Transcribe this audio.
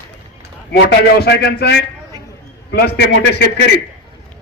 मोठा व्यवसाय त्यांचा आहे, प्लस ते मोठे शेतकरी.